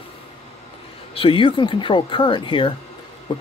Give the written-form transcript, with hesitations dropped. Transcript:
So you can control current here with